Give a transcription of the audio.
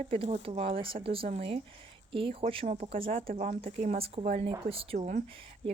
Підготувалися до зими і хочемо показати вам такий маскувальний костюм.